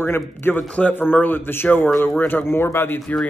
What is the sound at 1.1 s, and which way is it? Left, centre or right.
Speech, left.